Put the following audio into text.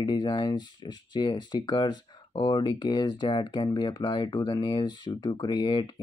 Designs, stickers or decals that can be applied to the nails to create.